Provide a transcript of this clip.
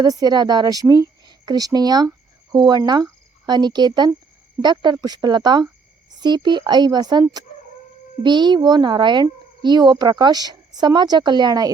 ಸದಸ್ಯರಾದ Rashmi, Krishnaiah, Hoovanna, Aniketan, doctor Pushpalatha, CPI Vasanth, BEO Narayan, EO Prakash, ಸಮಾಜ ಕಲ್ಯಾಣ.